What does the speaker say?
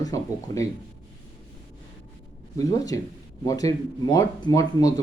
সম্পর্ক নেই, বুঝতে পারছেন? মঠের মঠ মঠ মতো।